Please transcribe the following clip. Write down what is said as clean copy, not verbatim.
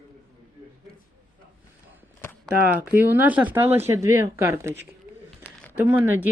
Так, и у нас осталось две карточки. Тому надіюсь.